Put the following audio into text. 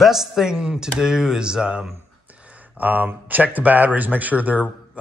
Best thing to do is check the batteries, make sure they're